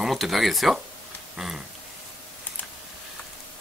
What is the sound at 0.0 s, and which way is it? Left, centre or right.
A man's voice, centre.